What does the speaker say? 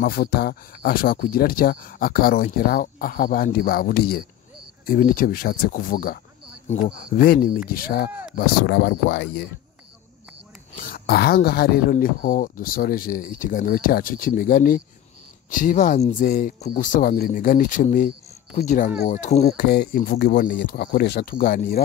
Amavuta ashobora kugira atya akaronkera aho abandi baburiye. Ibi nicyo bishatse kuvuga ngo bene imigisha basura abarwaye. Ahangaha rero niho dusoreje ikiganiro cyacu cy'imigani cyibanze ku gusobanura imigani 10 kugira ngo twunguke imvugo iboneye twakoresha tuganira.